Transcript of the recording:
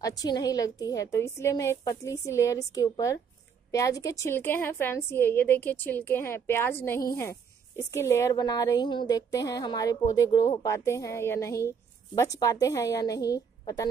अच्छी नहीं लगती है। तो इसलिए मैं एक पतली सी लेयर इसके ऊपर, प्याज के छिलके हैं फ्रेंड्स, ये देखिए छिलके हैं, प्याज नहीं है, इसकी लेयर बना रही हूँ। देखते हैं हमारे पौधे ग्रो हो पाते हैं या नहीं, बच पाते हैं या नहीं, पता नहीं।